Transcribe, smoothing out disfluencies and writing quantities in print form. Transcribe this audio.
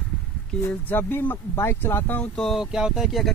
कि जब भी बाइक चलाता हूँ तो क्या होता है कि अगर